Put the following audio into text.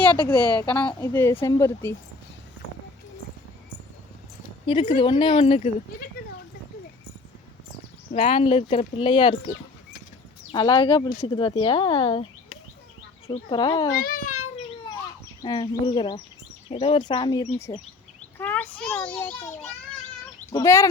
ஆட்டுக்குது கண இது செம்பருத்தி இருக்குது, ஒன்றே ஒன்று இருக்குது. வேனில் இருக்கிற பிள்ளையா இருக்குது. அழகாக பிடிச்சிக்குது பார்த்தியா? சூப்பராக. ஆ, முருகரா? ஏதோ ஒரு சாமி இருந்துச்சு. குபேரன்.